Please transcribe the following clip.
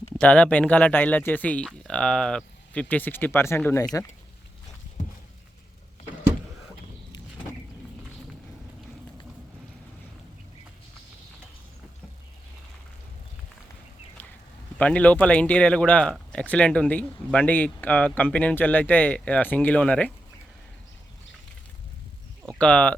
దాదాపు వెనకాల టైర్లు వచ్చేసి 50-60% ఉన్నాయి సార్. బండి లోపల ఇంటీరియర్ కూడా ఎక్సలెంట్ ఉంది. బండి కంపెనీ నుంచి అయితే సింగిల్ ఓనరే. ఒక.